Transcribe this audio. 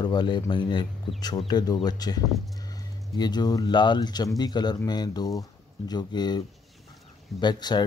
वाले महीने कुछ छोटे दो बच्चे। ये जो लाल चंबी कलर में दो जो कि बैक साइड।